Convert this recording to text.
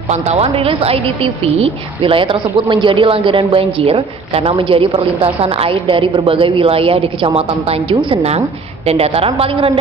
Pantauan rilis IDTV, wilayah tersebut menjadi langganan banjir karena menjadi perlintasan air dari berbagai wilayah di Kecamatan Tanjung Senang dan dataran paling rendah.